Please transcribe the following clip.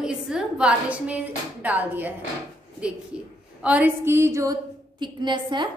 इस वार्निश में डाल दिया है, देखिए। और इसकी जो थिकनेस है।